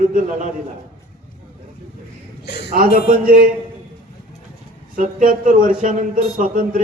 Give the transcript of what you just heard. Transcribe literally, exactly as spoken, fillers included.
विरुद्ध लढा दिला. आज आपण जे सत्याहत्तर वर्षानंतर स्वातंत्र्य.